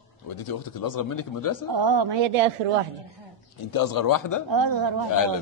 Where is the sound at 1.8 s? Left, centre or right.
Right.